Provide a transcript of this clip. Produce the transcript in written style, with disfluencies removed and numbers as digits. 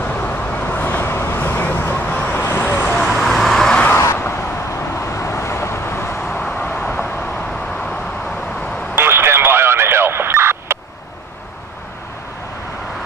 Stand by on the hill.